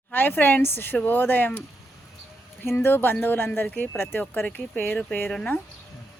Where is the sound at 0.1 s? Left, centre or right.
Left.